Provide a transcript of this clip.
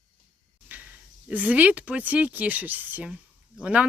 Звіт по цій кішечці. Вона в